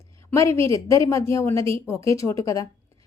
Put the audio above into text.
మరి వీరిద్దరి మధ్య ఉన్నది ఒకే చోటు కదా.